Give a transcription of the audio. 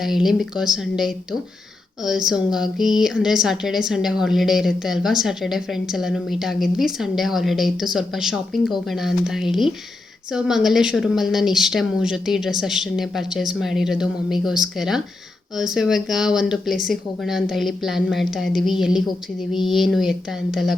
ಹೇಳಿ, because Sunday ಇತ್ತು. So ಹಂಗಾಗಿ, ಅಂದರೆ Saturday Sunday holiday ಇರುತ್ತೆ ಅಲ್ವಾ, ಸ್ಯಾಟರ್ಡೆ ಫ್ರೆಂಡ್ಸ್ ಎಲ್ಲನೂ ಮೀಟ್ ಆಗಿದ್ವಿ, ಸಂಡೇ ಹಾಲಿಡೇ ಇತ್ತು, ಸ್ವಲ್ಪ ಶಾಪಿಂಗ್ ಹೋಗೋಣ ಅಂತ ಹೇಳಿ. ಸೊ ಮಂಗಲ್ಯ ಶೋರೂಮಲ್ಲಿ ನಾನು ಇಷ್ಟೇ ಮೂರು ಜೊತೆ ಡ್ರೆಸ್ ಅಷ್ಟನ್ನೇ ಪರ್ಚೇಸ್ ಮಾಡಿರೋದು ಮಮ್ಮಿಗೋಸ್ಕರ. ಸೊ ಇವಾಗ ಒಂದು ಪ್ಲೇಸಿಗೆ ಹೋಗೋಣ ಅಂತ ಹೇಳಿ ಪ್ಲ್ಯಾನ್ ಮಾಡ್ತಾ ಇದ್ದೀವಿ. ಎಲ್ಲಿಗೆ ಹೋಗ್ತಿದ್ದೀವಿ, ಏನು ಎತ್ತ ಅಂತೆಲ್ಲ.